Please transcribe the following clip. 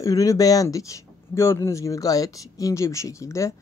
Ürünü beğendik. Gördüğünüz gibi gayet ince bir şekilde.